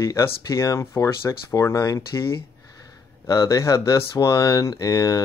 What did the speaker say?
The SPM4649T. They had this one and